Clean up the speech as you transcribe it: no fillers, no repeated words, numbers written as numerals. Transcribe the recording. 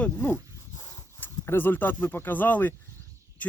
Ну, результат ми показали.